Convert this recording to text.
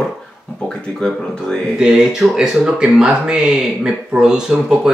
Un poquitico de pronto de... De hecho, eso es lo que más me produce un poco.